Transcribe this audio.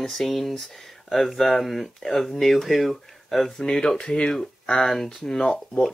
The scenes of New Who, of New Doctor Who, and not what.